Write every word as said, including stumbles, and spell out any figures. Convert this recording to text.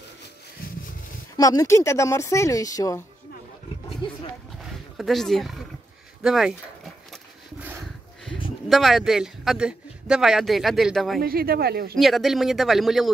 Мам, ну кинь тогда Марселю еще. Подожди. Давай. Давай, Адель. Адель. Давай, Адель, Адель, давай. Мы же ей давали уже. Нет, Адель мы не давали, мы Лилу.